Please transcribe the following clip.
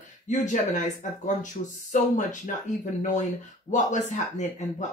You Geminis have gone through so much, not even knowing what was happening and what